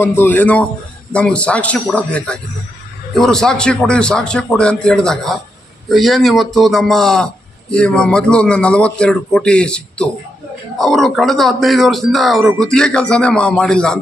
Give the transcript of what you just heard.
ಒಂದು ಏನೋ ನಮಗೆ ಸಾಕ್ಷಿ ಕೂಡ ಬೇಕಾಗಿಲ್ಲ. ಇವರು ಸಾಕ್ಷಿ ಕೊಡಿ ಸಾಕ್ಷಿ ಕೊಡಿ ಅಂತ ಹೇಳಿದಾಗ ಏನು ಇವತ್ತು ನಮ್ಮ ಈ ಮೊದಲು 42 ಕೋಟಿ ಸಿಕ್ತು. ಅವರು ಕಳೆದ 15 ವರ್ಷದಿಂದ ಅವರು ಗುತ್ತಿಗೆ ಕೆಲಸನೇ ಮಾಡಿಲ್ಲ.